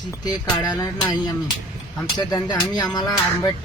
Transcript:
ते काढायला नाही आम्ही. आमचा धंदा आम्हाला आंबट.